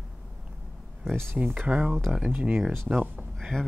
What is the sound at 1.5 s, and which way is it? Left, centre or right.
Speech, right.